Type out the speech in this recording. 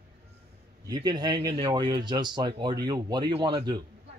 You can hang in there, or you're just like, what do you want to do?